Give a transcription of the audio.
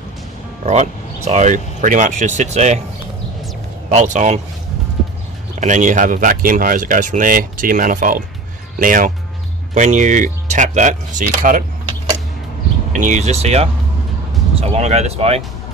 Right, so pretty much just sits there, bolts on, and then you have a vacuum hose that goes from there to your manifold. Now, when you tap that, so you cut it, and you use this here, so one will go this way,